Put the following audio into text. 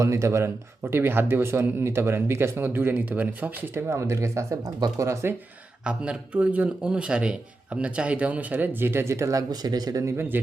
নিতে পারেন, ওটিপি হাত দিয়ে বসে নিতে পারেন, বিকাশ নগদ দুইটা নিতে পারেন। সব সিস্টেমে আমাদের কাছে আছে, ভাগ ভাগ করা আছে। আপনার প্রয়োজন অনুসারে, আপনার চাহিদা অনুসারে যেটা যেটা লাগবে সেটা সেটা নেবেন।